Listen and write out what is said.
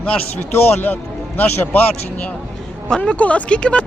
Наш світогляд, наше бачення. Пан Микола, а скільки вас